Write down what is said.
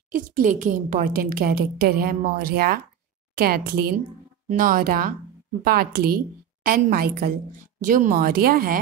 इस प्ले के important character है Maurya, Kathleen, Nora, Bartley and Michael. जो मौर्या है।